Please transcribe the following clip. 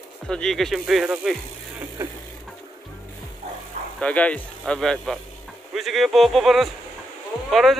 Sa Gcash yung pera ko eh. So guys, I'll be right back. Uy, sige Popo, para.